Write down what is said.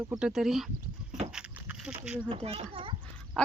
कुठंतरी. कुठं होते आता.